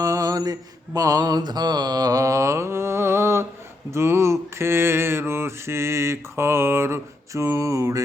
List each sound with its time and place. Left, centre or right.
0.0 s mantra: right